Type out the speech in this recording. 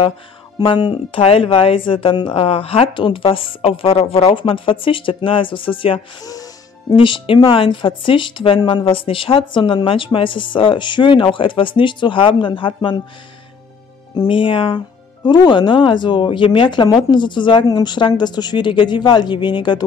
man teilweise dann hat und worauf man verzichtet, ne? Also es ist ja nicht immer ein Verzicht, wenn man was nicht hat, sondern manchmal ist es schön, auch etwas nicht zu haben, dann hat man mehr Ruhe, ne? Also je mehr Klamotten sozusagen im Schrank, desto schwieriger die Wahl. Je weniger du